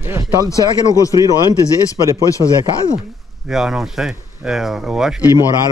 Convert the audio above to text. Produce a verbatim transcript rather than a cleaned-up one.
Tá, será que não construíram antes esse para depois fazer a casa? Eu não sei. É, eu acho que E moraram.